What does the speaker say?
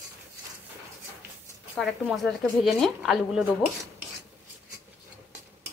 আর একটু মশলাটাকে ভেজে নিয়ে আলুগুলো দেবো।